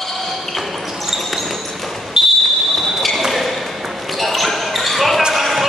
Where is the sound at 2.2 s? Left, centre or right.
Centre.